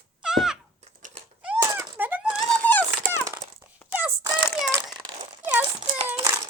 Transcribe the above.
Aa! Aa! Benim oğlum yastığım. Yastığım yok. Yastığım.